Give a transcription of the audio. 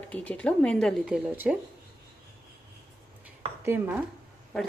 વાટકી જેટલો મેંદો લીધેલો છે. તેમાં